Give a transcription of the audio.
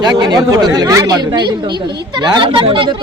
ಯಾಕೆ ನೀವು ಫೋಟೋಸ್ ಎಲ್ಲ ಡಿಲೀಟ್ ಮಾಡ್ಬೇಕು? ನೀವು ಈ ತರ ಮಾತಾಡ್ತಾ ಇದ್ರೆ.